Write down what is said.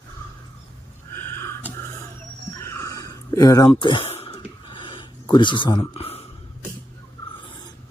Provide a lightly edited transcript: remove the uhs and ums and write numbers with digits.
ഏഴാമത്തെ കുരിശു സ്ഥാനം.